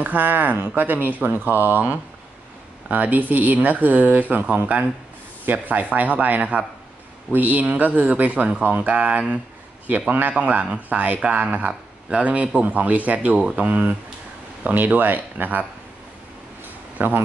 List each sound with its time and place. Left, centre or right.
0.0 s speech: right
8.6 s speech: right
8.9 s a man's voice: right
17.0 s speech: right